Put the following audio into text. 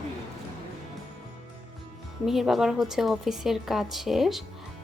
মিহির বাবার হচ্ছে অফিসের কাজ শেষ।